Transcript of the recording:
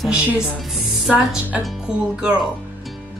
And she's such a cool girl.